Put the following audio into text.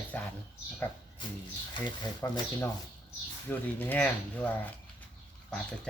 สารนะครับที่เฮ็ดให้พ่อแม่พี่น้อง อยู่ดีมีแห้งหรือว่า ปราศ